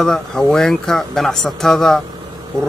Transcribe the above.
Haweenka, ganacsatada.